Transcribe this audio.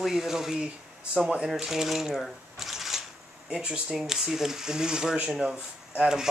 Hopefully it'll be somewhat entertaining or interesting to see the new version of Adam.